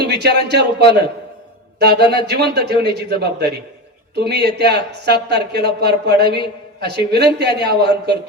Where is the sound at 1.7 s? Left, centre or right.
Right.